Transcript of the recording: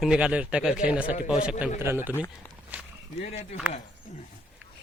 निघाले टक्कर खेळण्यासाठी, पाहू शकता मित्रांनो तुम्ही.